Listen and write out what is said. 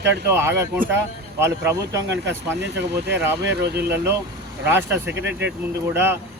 ఇంతటితో ఆగకుండా వాళ్ళు ప్రభుత్వం కనుక స్పందించకపోతే రాబోయే రోజులలో రాష్ట్ర సెక్రటరియట్ ముందు కూడా.